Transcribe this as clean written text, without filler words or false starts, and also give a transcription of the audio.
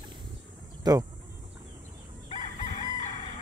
Ito.